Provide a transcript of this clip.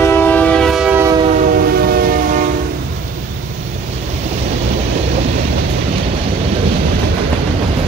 (no speech)